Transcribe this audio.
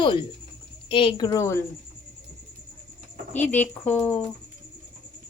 Egg roll. ये देखो।